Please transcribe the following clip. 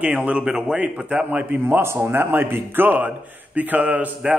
Gain a little bit of weight, but that might be muscle, and that might be good because that